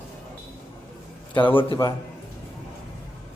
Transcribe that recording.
करा वरती पहा.